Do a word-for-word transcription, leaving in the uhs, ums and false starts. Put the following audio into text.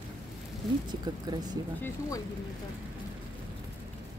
Видите, как красиво. В честь Ольги, мне кажется.